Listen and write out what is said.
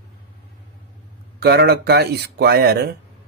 कर्ण का स्क्वायर।